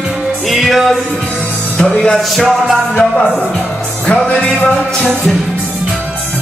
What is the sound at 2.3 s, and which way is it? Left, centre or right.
Music, centre.